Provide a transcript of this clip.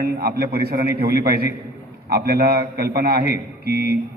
आपल्या परिसराने ठेवली पाहिजे. आपल्याला कल्पना आहे की.